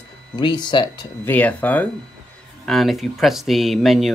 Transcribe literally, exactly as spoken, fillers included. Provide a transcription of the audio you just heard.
Reset V F O, and if you press the menu